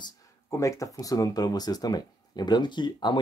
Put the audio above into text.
Como é que está funcionando para vocês também. Lembrando que amanhã